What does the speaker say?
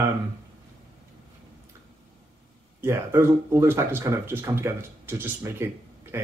Yeah, all those factors kind of just come together to just make it